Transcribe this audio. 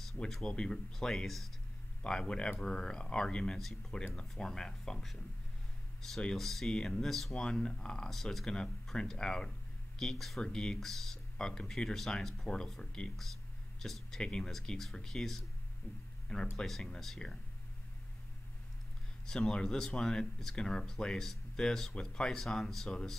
Which will be replaced by whatever arguments you put in the format function. So you'll see in this one, so it's going to print out GeeksforGeeks, a computer science portal for geeks. Just taking this GeeksforGeeks and replacing this here. Similar to this one, it's going to replace this with Python, so this